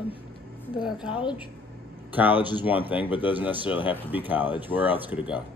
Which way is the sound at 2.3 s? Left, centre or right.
Centre.